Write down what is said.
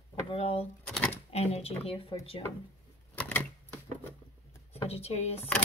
Overall energy here for June. Sagittarius,